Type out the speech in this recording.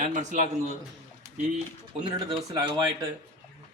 ഞാൻ മനസ്സിലാക്കുന്നത് ഈ 1-2 ദിവസത്തിനകമായിട്ട്.